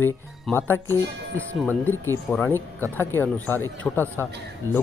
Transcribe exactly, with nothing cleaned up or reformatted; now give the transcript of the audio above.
माता के इस मंदिर के पौराणिक कथा के अनुसार एक छोटा सा।